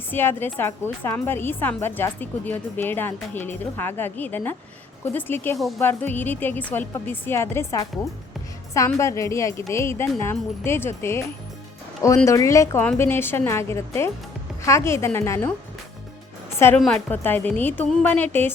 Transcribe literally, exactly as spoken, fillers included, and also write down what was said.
ಬಿಸಿ ಆದರೆ ಸಾಕು ಸಾಂಬಾರು. ಈ ಸಾಂಬಾರು ಜಾಸ್ತಿ ಕುದಿಯೋದು ಬೇಡ ಅಂತ ಹೇಳಿದರು. ಹಾಗಾಗಿ ಇದನ್ನು ಕುದಿಸ್ಲಿಕ್ಕೆ ಹೋಗಬಾರ್ದು. ಈ ರೀತಿಯಾಗಿ ಸ್ವಲ್ಪ ಬಿಸಿ ಆದರೆ ಸಾಕು, ಸಾಂಬಾರು ರೆಡಿಯಾಗಿದೆ. ಇದನ್ನು ಮುದ್ದೆ ಜೊತೆ ಒಂದೊಳ್ಳೆ ಕಾಂಬಿನೇಷನ್ ಆಗಿರುತ್ತೆ. ಹಾಗೆ ಇದನ್ನು ನಾನು ಸರ್ವ್ ಮಾಡ್ಕೋತಾ ಇದ್ದೀನಿ. ತುಂಬಾ ಟೇಸ್ಟ್.